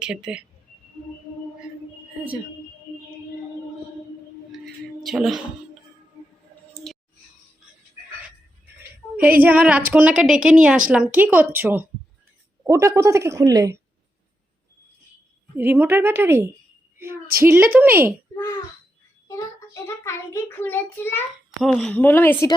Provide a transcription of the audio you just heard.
খেতে। চলো, এই যে আমার রাজকন্যাকে ডেকে নিয়ে আসলাম। কি করছো? ওটা কোথা থেকে খুললে? রিমোটের ব্যাটারি ছিঁড়লে তুমি? এটা কালকে খুলেছিলাম। ও, বললাম এসিটা।